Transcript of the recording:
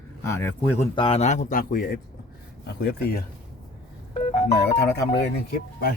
เดี๋ยวคุยกับคุณตานะ คุณตาคุยกับ คุย FC ไหนก็ทำแล้วทำเลยหนึ่งคลิปไป